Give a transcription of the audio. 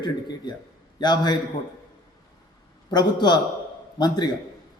కేటీఆర్ 55 కోట్లు ప్రభుత్వ మంత్రిగా.